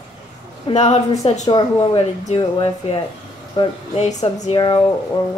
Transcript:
I'm not 100% sure who I'm going to do it with yet, but maybe Sub-Zero or